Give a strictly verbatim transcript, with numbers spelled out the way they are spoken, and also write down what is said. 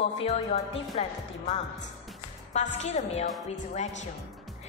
Fulfill your different demands. Basket mill with vacuum.